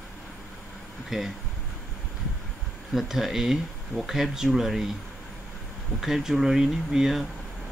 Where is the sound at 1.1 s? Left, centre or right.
Centre.